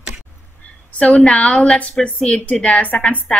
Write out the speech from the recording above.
So now let's proceed to the second step.